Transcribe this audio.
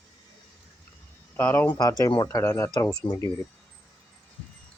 താറാവും പാറ്റയും മുട്ടയിടാൻ എത്ര ദിവസം വേണ്ടി വരും?